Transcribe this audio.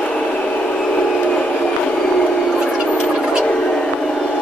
(no speech)